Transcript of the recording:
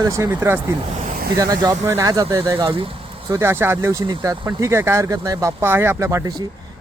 असे मित्र असतील की ज्यांना जॉबमुळे नाही जाता येत आहे गावी, सो ते अशा आदल्या दिवशी निघतात. पण ठीक आहे, काय हरकत नाही, बाप्पा आहे आपल्या पाठीशी.